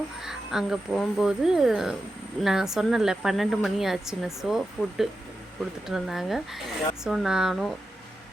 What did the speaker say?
அங்கே போகும்போது நான் சொன்னேன்ல 12 மணி ஆச்சுன்னு. ஸோ ஃபுட்டு கொடுத்துட்டு இருந்தாங்க. ஸோ நானும்.